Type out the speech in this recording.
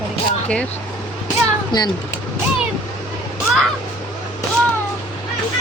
কালকের নেন।